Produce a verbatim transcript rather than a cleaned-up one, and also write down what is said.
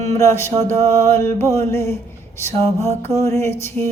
আমরা সদল বলে সভা করেছি।